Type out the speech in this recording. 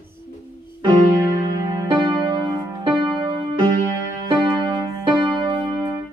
(no speech)